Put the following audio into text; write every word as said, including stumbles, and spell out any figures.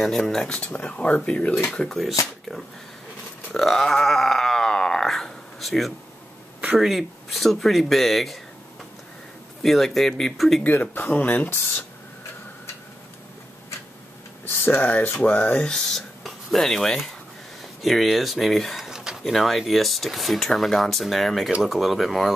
Him next to my Harpy really quickly. Just get him. Ah! So he's pretty, still pretty big. Feel like they'd be pretty good opponents, size-wise. But anyway, here he is. Maybe, you know, idea, stick a few Termagants in there, make it look a little bit more